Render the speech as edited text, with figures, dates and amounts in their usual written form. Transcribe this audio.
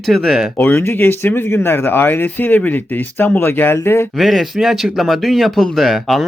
Bitirdi. Oyuncu geçtiğimiz günlerde ailesiyle birlikte İstanbul'a geldi ve resmi açıklama dün yapıldı.